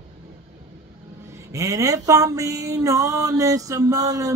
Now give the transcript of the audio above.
And if I'm being honest, I'm a